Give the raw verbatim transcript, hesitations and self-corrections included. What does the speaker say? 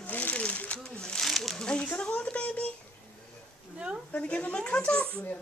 Are you gonna hold the baby? No. Gonna give him a cuddle?